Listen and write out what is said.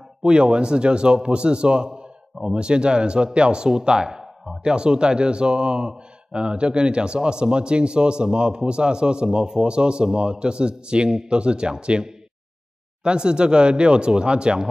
不有闻事就是说，不是说我们现在人说掉书袋啊，掉书袋就是说，就跟你讲说，哦，什么经说什么，菩萨说什么，佛说什么，就是经，都是讲经。但是这个六祖他讲。